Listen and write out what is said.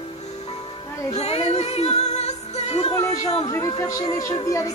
Allez, je ramène ici. J'ouvre les jambes, je vais chercher les chevilles avec.